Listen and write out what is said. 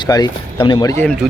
કાળી તમને મળી જાય એમ.